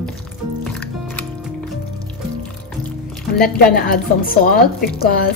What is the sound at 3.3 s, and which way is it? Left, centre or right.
A woman's voice, left.